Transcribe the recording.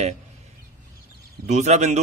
दूसरा बिंदु।